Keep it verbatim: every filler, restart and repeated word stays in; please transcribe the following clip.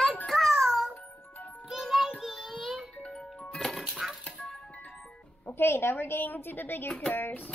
Let's go. Okay, now we're getting into the bigger cars.